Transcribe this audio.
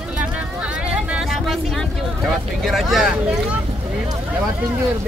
Lewat pinggir aja. Lewat pinggir.